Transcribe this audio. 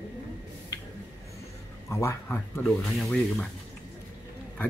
Ngon quá, thôi nó đùa thôi nha quý vị các bạn. Phải.